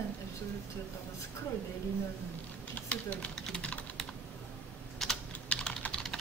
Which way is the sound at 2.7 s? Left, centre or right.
Left.